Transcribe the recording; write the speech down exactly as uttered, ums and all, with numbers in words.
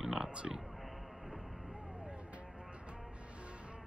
Nazi.